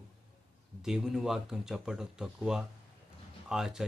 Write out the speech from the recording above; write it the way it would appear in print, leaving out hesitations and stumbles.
దేవుని వాక్యం చెప్పడం తక్కువ. ఆ.